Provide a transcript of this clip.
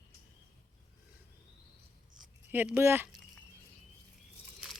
เห็ดเบื่อ